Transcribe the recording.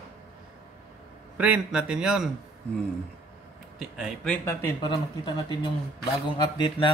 Print natin yon. Ay, print natin para makita natin yung bagong update na.